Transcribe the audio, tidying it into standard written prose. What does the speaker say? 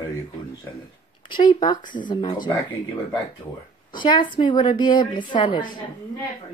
You couldn't sell it. 3 boxes, imagine. Go back and give it back to her. She asked me would I be able to sell it. I have never.